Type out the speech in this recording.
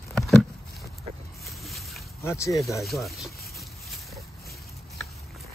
Watch here, guys, watch.